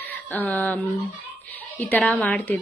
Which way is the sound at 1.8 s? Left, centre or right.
Left.